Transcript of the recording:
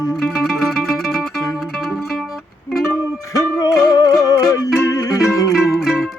Україну.